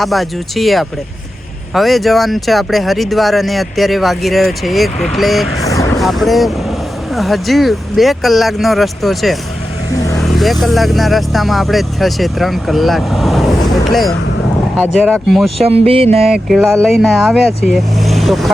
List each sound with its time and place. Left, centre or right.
0.0 s speech: centre
5.6 s vehicle: centre
6.0 s speech: centre
15.5 s a sound: right
16.2 s speech: centre